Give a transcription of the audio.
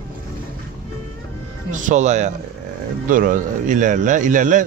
Sola dur, ilerle, ilerle.